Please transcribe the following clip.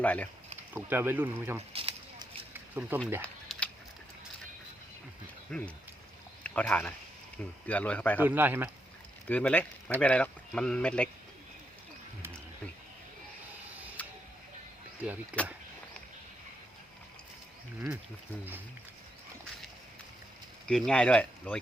ร่อยเลย ถูกใจวัยรุ่นคุณผู้ชม ส้มๆเดี๋ยว เขาทานนะเกลือโรยเข้าไปครับ กลืนได้ใช่ไหม กลืนไปเลย ไม่เป็นไรหรอกมันเม็ดเล็ก พริกเกลือพริกเกลือ กลืนง่ายด้วยโรย